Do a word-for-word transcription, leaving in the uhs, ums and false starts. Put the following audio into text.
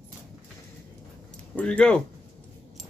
Where you go?